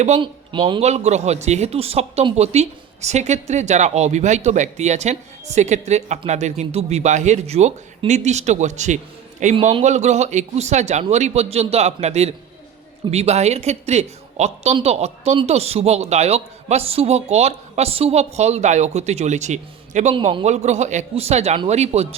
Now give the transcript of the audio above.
এবং মঙ্গল গ্রহ যেহেতু সপ্তমপতি, সেক্ষেত্রে যারা অবিবাহিত ব্যক্তি আছেন সেক্ষেত্রে আপনাদের কিন্তু বিবাহের যোগ নির্দিষ্ট করছে। এই মঙ্গল গ্রহ 21শে জানুয়ারি পর্যন্ত আপনাদের বিবাহের ক্ষেত্রে অত্যন্ত অত্যন্ত শুভদায়ক বা শুভকর বা শুভ ফলদায়ক হতে চলেছে। এবং মঙ্গল গ্রহ 21শে জানুয়ারি পর্যন্ত।